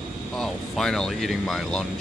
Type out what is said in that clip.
Oh, finally eating my lunch.